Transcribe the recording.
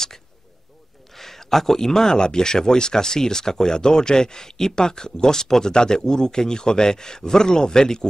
Ako i mala bješe vojska sirska koja dođe, ipak Gospod dade u ruke njihove vrlo veliku.